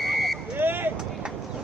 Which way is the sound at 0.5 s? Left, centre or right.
Right.